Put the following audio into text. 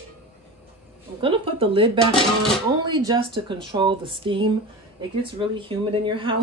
I'm gonna put the lid back on only just to control the steam. It gets really humid in your house.